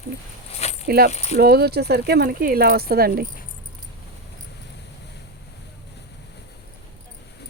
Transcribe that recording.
ఇలా బ్లౌజ్ వచ్చేసరికి మనకి ఇలా వస్తుందండి.